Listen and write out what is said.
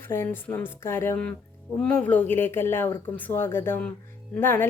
Friends, നമസ്കാരം. Umm വ്ലോഗിലേക്ക് എല്ലാവർക്കും സ്വാഗതം. എന്താണ്?